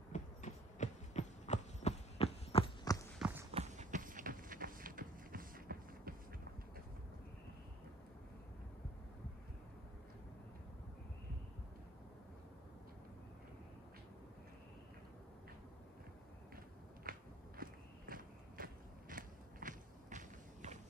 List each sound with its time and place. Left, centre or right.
0.1 s clip-clop: left
3.2 s a sound: centre
3.5 s run: right
17.0 s walk: right